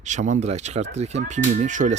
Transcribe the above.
Şamandırayı çıkartırken pimini şöyle.